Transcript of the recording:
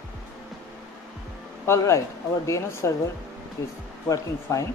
Alright, our DNS server is working fine.